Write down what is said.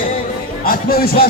आत्मविश्वास.